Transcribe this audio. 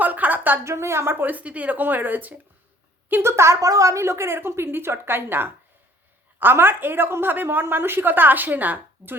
খারাপ, তার জন্যই আমার পরিস্থিতি এরকম হয়ে রয়েছে। কিন্তু তারপরেও আমি লোকের এরকম পিন্ডি চটকাই না, আমার এইরকমভাবে মন মানসিকতা আসে না।